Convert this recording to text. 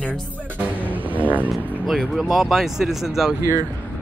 Look, we're law-abiding citizens out here.